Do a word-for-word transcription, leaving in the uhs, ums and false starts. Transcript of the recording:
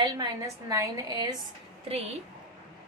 Twelve minus nine is three.